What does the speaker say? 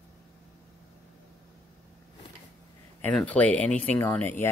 I haven't played anything on it yet.